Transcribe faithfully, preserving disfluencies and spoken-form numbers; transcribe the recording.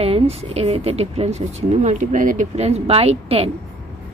ఏదైతే డిఫరెన్స్ వచ్చిందో multiply the difference by ten.